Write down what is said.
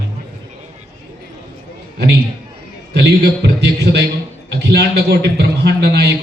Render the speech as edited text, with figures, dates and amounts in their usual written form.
అని కలియుగ ప్రత్యక్ష దైవం అఖిలాండకోటి బ్రహ్మాండ నాయకుడు.